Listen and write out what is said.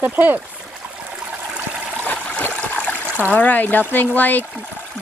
The poops. All right, nothing like